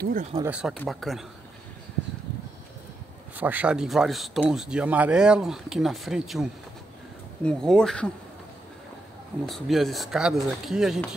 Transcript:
Olha só que bacana. Fachada em vários tons de amarelo, aqui na frente um roxo. Vamos subir as escadas aqui, a gente